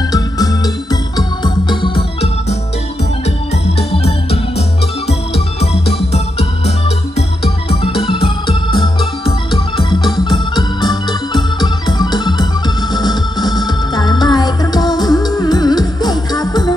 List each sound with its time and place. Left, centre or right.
0.1 s organ: centre
1.1 s music: centre
3.9 s organ: left
5.6 s music: left
7.2 s organ: left
13.7 s music: centre